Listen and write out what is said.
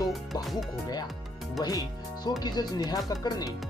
तो भावुक हो गया। वहीं शो की जज नेहा कक्कड़ ने।